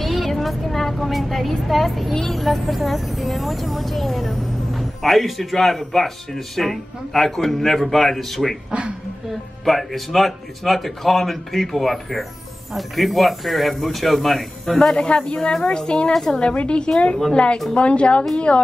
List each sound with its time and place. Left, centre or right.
0.0 s vehicle: centre
0.4 s speech: centre
9.7 s speech: centre
15.0 s a woman's voice: left
16.1 s speech: centre
16.6 s a woman's voice: left